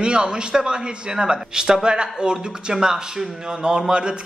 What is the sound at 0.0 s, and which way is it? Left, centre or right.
Speech, right.